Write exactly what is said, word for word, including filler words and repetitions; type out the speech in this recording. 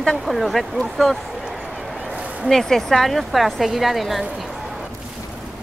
Con los recursos necesarios para seguir adelante.